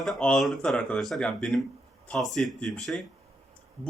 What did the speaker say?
Ağırlıklar arkadaşlar, yani benim tavsiye ettiğim şey.